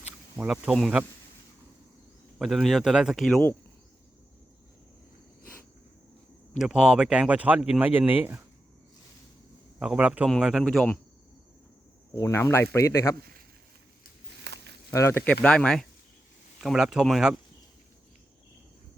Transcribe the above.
มารับชมกันครับ ว่าจะนี้เราจะได้สักกี่ลูก เดี๋ยวพอไปแกงปลาช่อนกินไหมเย็นนี้ เราก็มารับชมกันท่านผู้ชม โอ้น้ำไหลปรี๊ดเลยครับ แล้วเราจะเก็บได้ไหม ก็มารับชมกันครับ